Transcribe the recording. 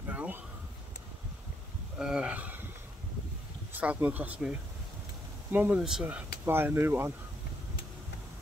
Now, so that's going to cost me more money to buy a new one.